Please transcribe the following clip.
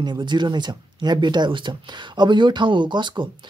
भयो, जिरो नै छ। यहाँ बेटा उस छ। अब यो ठाउँ हो कसको?